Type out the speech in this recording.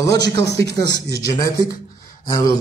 Biological thickness is genetic and will